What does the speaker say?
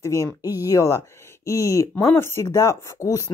Ела. И мама всегда вкусно.